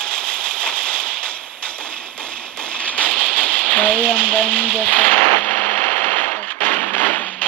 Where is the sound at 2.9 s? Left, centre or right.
Left.